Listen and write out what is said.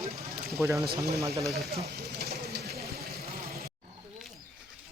গোডাউনের সামনে মালটা লোড হচ্ছে।